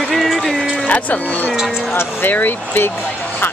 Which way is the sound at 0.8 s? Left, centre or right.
Left.